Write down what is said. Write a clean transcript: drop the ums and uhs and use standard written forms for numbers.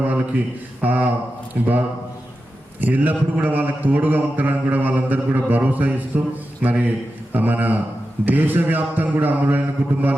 వాళ్ళకి ఎల్లప్పుడూ కూడా వాళ్ళకి తోడుగా ఉంటారని కూడా వాళ్ళందరూ కూడా భరోసా ఇస్తూ మరి మన దేశవ్యాప్తంగా కూడా అమరులైన కుటుంబాలు.